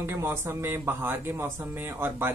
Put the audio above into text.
के मौसम में, बहार के मौसम में और बारिश।